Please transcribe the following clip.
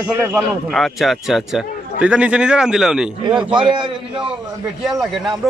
চলে, ভালো চলে। আচ্ছা, আচ্ছা, আচ্ছা। তো ইটা নিজে নিজে রান্ধিলাও নি? এরপরে বেটিয়া লাগে না, আমরা।